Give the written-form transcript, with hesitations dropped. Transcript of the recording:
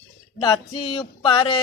ݙاچی اپر۔